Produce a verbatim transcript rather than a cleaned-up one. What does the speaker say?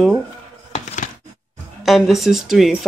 And this is three.